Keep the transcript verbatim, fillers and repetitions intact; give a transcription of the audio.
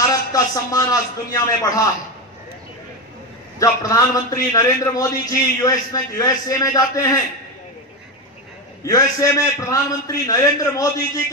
भारत का सम्मान आज दुनिया में बढ़ा है। जब प्रधानमंत्री नरेंद्र मोदी जी यूएस में यूएसए में जाते हैं, यूएसए में प्रधानमंत्री नरेंद्र मोदी जी।